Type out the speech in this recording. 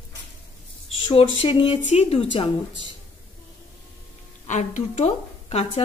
সর্ষে নিয়েছি 2 চামচ, আর দুটো কাঁচা।